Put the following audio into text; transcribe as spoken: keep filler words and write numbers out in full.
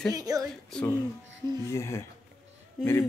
सो ये है मेरी।